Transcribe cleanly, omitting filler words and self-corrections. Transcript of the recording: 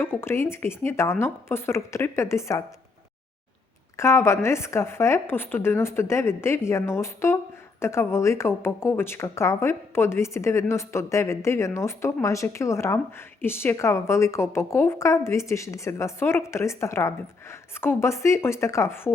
Український сніданок по 43,50. Кава Нескафе по 199,90. Така велика упаковочка кави по 299,90, майже кілограм. І ще кава велика упаковка 262,40, 300 грамів. З ковбаси ось така.